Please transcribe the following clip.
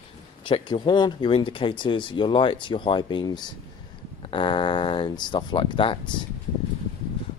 Check your horn, your indicators, your lights, your high beams, and stuff like that.